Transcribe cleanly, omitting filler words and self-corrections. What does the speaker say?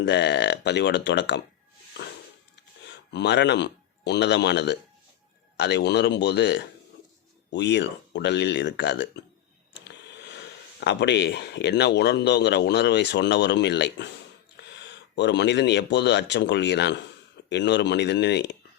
இந்த பதிவோட தொடக்கம். மரணம் உன்னதமானது. அதை உணரும்போது உயிர் உடலில் இருக்காது. அப்படி என்ன உணர்ந்தோங்கிற உணர்வை சொன்னவரும் இல்லை. ஒரு மனிதன் எப்போது அச்சம் கொள்கிறான்? இன்னொரு மனிதனை.